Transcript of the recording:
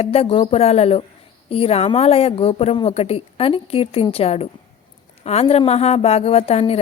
పెద్ద గోపురాలలో ఈ రామాలయ గోపురం ఒకటి అని కీర్తించాడు. ఆంధ్ర మహాభాగవతాన్ని.